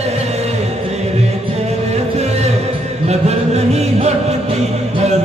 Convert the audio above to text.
तेरे चेहरे से नजर नहीं हटती।